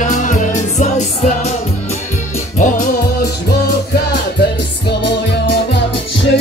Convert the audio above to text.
Został, choć bohatersko wojował.